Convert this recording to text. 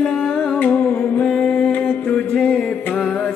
लाऊं मैं तुझे पास।